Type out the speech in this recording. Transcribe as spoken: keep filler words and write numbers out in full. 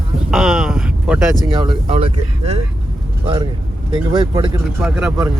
ஆ போட்டாச்சுங்க அவளுக்கு அவளுக்கு. ஆ, பாருங்க எங்கே போய் படுக்கிறதுக்கு பார்க்குறா பாருங்க.